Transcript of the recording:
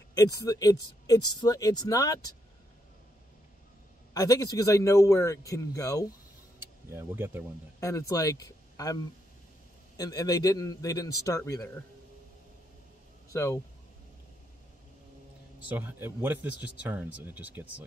It's not. I think it's because I know where it can go. Yeah, we'll get there one day. And it's like I'm, and they didn't start me there. So. So what if this just turns and it just gets